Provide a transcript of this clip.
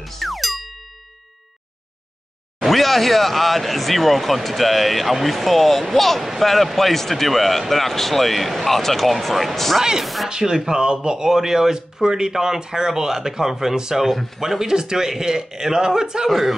We are here at XeroCon today, and we thought, what better place to do it than actually at a conference? Right. Actually, Paul, the audio is pretty darn terrible at the conference, so why don't we just do it here in our hotel room?